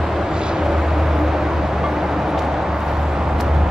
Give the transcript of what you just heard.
(no speech)